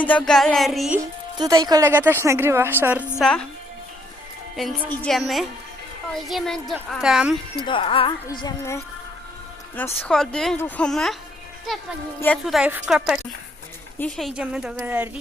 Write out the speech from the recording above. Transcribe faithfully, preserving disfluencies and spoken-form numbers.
Do galerii. Tutaj kolega też nagrywa shortsa. Więc idziemy O, idziemy do A. tam do A. Idziemy na schody ruchome. Stefan. Ja tutaj w klapek. Dzisiaj idziemy do galerii.